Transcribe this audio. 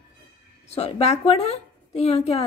Sorry backward है, तो यहाँ क्या?